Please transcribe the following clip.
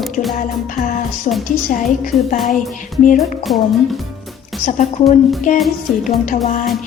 จุฬาลัมพา ส่วนที่ใช้คือใบ มีรสขม สรรพคุณแก้ริดสีดวงทวาร